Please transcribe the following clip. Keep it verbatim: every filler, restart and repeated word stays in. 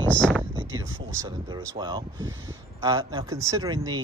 They did a four-cylinder as well. Uh, now, considering the